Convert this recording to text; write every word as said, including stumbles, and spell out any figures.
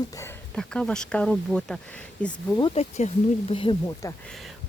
Така важка робота. Із болота тягнуть бегемота.